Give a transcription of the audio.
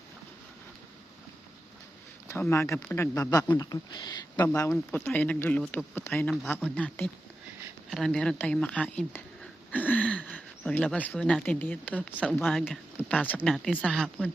Sa umaga po, nagbabaon ako. Babaon po tayo, nagluluto po tayo ng baon natin. Para meron tayong makain. Paglabas po natin dito sa umaga, pagpasok natin sa hapon.